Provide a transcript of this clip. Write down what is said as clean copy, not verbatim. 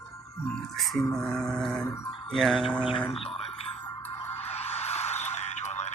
Mga kasiman. Yan.